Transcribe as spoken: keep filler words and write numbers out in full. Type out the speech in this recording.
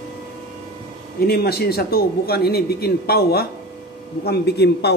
Ini mesin satu, bukan ini bikin pau ah. Bukan bikin pau.